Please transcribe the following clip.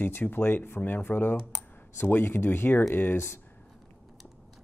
C2 plate from Manfrotto. So what you can do here is